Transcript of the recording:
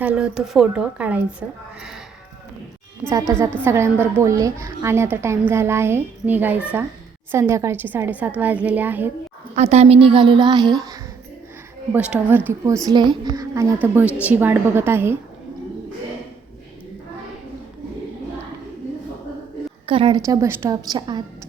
चालू होतं फोटो काढायचं. जाता जाता सगळ्यांबरोबर बोलले आणि आता टाईम झाला आहे निघायचा. संध्याकाळचे 7:30 वाजलेले आहेत. आता आम्ही निघालेलो आहे. बसस्टॉपवरती पोहोचले आणि आता बसची वाट बघत आहे. कराडच्या बसस्टॉपच्या आत.